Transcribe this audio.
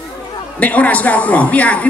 Nek ora silaturahmi akhirnya.